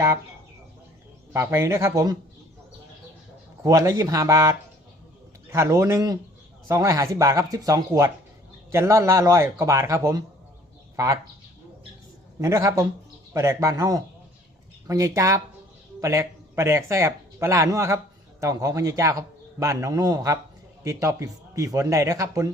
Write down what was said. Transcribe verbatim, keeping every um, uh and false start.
าบ ฝากไปนะครับผม ขวดละยี่สิบห้าบาท ถ้าโลหนึ่งสองร้อยห้าสิบบาทครับสิบสองขวด จะล่อนละร้อยกว่าบาทครับผม ฝาก นี่นะครับผมปลาแดกบ้านเฮาพญายจาบปลาแดกปลาแดกแซ่บปลาร้านัวครับต้องของพญายจาบครับบ้านน้องโน่ครับ ติดต่อปีปีฝนได้นะครับผม